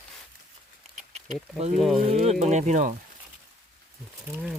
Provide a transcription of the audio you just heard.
เฮ็ดครับพี่น้อง เบิ่งแน่พี่น้อง งา